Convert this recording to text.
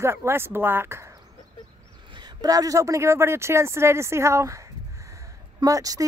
Got less black. But I was just hoping to give everybody a chance today to see how much the